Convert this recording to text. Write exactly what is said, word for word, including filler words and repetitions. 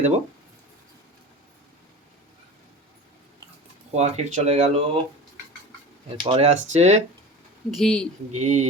দেবো। খোয়া ক্ষীর চলে গেল, এরপরে আসছে ঘি। ঘি।